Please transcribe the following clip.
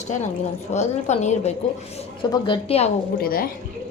ಅಷ್ಟೇ, ನನಗೆ ಇನ್ನೊಂದು ಸ್ವಲ್ಪ ನೀರು ಬೇಕು, ಸ್ವಲ್ಪ ಗಟ್ಟಿ ಆಗೋಗ್ಬಿಟ್ಟಿದೆ.